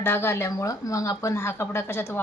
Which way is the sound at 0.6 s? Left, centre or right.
Left.